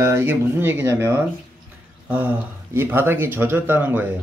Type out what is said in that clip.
이게 무슨 얘기냐면, 이 바닥이 젖었다는 거예요.